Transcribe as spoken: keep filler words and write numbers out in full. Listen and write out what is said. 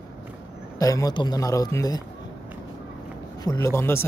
Time తొమ్మిదిన్నర అవుతుంది. ఫుల్గా ఉంది.